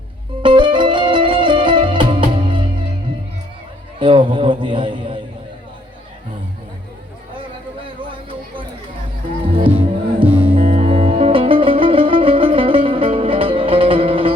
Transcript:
એવો ભગવતી આય.